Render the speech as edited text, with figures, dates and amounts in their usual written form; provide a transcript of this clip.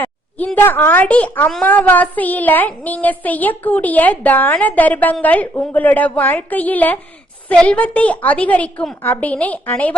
இந்த ஆடி அமாவாசையில நீங்க செய்யக்கூடிய தான தர்மங்கள் உங்களோட வாழ்க்கையில செல்வத்தை அதிகரிக்கும் அப்படின்னு.